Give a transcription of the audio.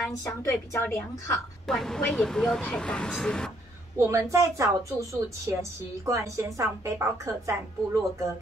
相对比较良好，晚归也不用太担心。我们在找住宿前，习惯先上背包客栈部落格。